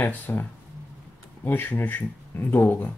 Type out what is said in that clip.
Очень-очень долго.